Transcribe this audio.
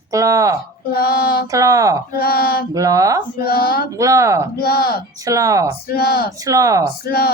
ক্ল। ক্ল। ক্ল। ক্ল। গ্ল। গ্ল। গ্ল। গ্ল। স্ল। স্ল। স্ল। স্ল।